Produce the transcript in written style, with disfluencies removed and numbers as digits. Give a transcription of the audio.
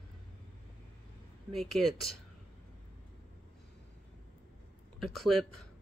Make it a clip.